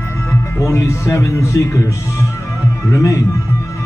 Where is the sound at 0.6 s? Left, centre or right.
Left.